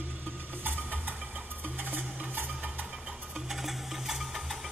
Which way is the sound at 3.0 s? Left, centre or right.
Right.